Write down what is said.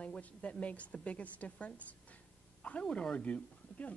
Language that makes the biggest difference? I would argue, again,